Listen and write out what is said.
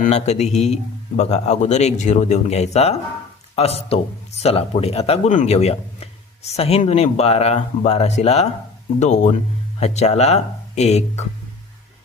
त्यांना कधीही बघा अगोदर एक झिरो देऊन घ्यायचा असतो. चला पुढे आता गुणून घेऊया. सहीन दुने 12, 12ला 2, हच्याला 1.